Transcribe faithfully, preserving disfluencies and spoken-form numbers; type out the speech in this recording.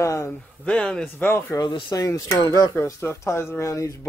Um, then it's Velcro, the same strong Velcro stuff ties around each